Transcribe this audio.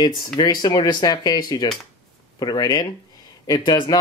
It's very similar to Snapcase. You just put it right in. It does